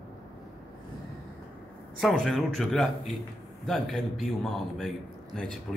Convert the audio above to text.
Samo što je naručio grah i daj mi jednu pivu malu, begi, neće policija.